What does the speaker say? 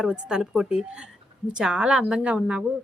వచ్చి తలుపు కొట్టి, నువ్వు చాలా అందంగా ఉన్నావు.